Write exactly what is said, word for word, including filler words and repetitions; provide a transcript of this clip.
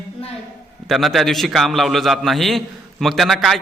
नाही. त्यांना त्या दिवशी काम लावलं जात नाही. मग त्यांना काय?